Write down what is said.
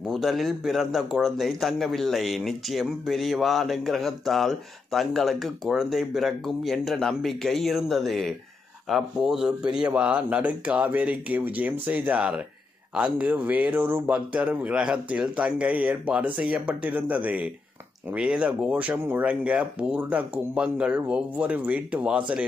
முதலில் பிறந்த குழந்தை தங்கவில்லை. நிச்சயம் பெரியவா அனுகிரகத்தால் தங்களுக்கு குழந்தை பிறக்கும் என்ற நம்பிக்கை இருந்தது. அப்போது பெரியவா நடுக்காவேரிக்கு விஜயம் செய்தார். அங்கு வேறொரு பக்தர் கிரகத்தில் தங்க ஏற்பாடு செய்யப்பட்டிருந்தது. வேத கோஷம் முழங்க பூர்ண கும்பங்கள் ஒவ்வொரு வீட்டு வாசலில்.